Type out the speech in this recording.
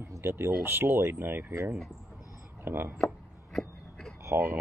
Got the old Sloyd knife here and kind of hogging